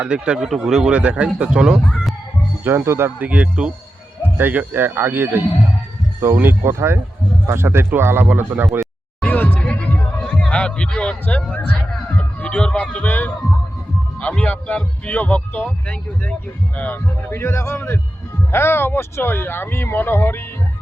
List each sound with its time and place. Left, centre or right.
0.0 s speech: centre
2.6 s speech: right
3.2 s speech: centre
4.4 s speech: right
9.2 s music: left
12.1 s speech: centre; by 20.4 s left